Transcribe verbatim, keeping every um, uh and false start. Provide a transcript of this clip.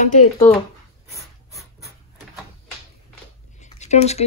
De todo. Esperemos que